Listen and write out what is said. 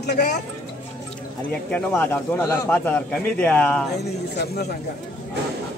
आणि 91,000, 2,000, 5,000 कमी द्या. नाही, हिसाब ना सांगा.